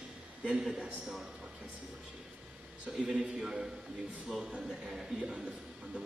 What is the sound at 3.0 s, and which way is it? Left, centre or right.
A man's voice, centre.